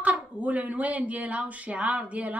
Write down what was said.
هو العنوان ديالها والشعار ديالها.